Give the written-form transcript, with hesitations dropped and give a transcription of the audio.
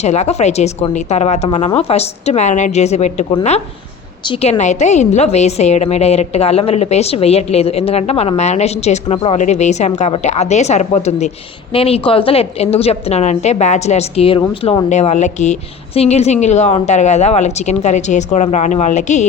వచ్చేలాగా ఫ్రై చేసుకోండి. తర్వాత మనము ఫస్ట్ మ్యారినేట్ చేసి పెట్టుకున్న చికెన్ అయితే ఇందులో వేసేయడమే. డైరెక్ట్గా అల్లం వెల్లుల్లి పేస్ట్ వేయట్లేదు, ఎందుకంటే మనం మ్యారినేషన్ చేసుకున్నప్పుడు ఆల్రెడీ వేసాం కాబట్టి అదే సరిపోతుంది. నేను ఈ కొలతలు ఎందుకు చెప్తున్నానంటే బ్యాచిలర్స్కి, రూమ్స్లో ఉండే వాళ్ళకి, సింగిల్ సింగిల్గా ఉంటారు కదా, వాళ్ళకి చికెన్ కర్రీ చేసుకోవడం రాని వాళ్ళకి.